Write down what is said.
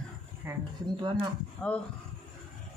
แห่งชิมตัวเนาะ เออ